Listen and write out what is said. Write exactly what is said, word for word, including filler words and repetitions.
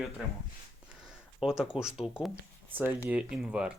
Отримав отаку штуку. Це є інвертор.